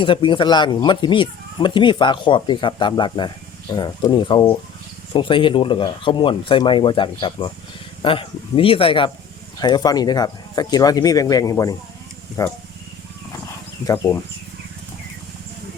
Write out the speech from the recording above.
สปริงสลางนี่มันสิมีฝาครอบนี่ครับตามหลักนะ ตัวนี้เขา สงสัยเฮ็ดรุดแล้วก็เขาม้วนใส่ไม้บ่จากนี่ครับเนาะ อ่ะวิธีใส่ครับให้เอาฟังนี่นะครับสังเกตว่าที่มีแหวงๆเห็นบ่นี่ ครับ ครับผม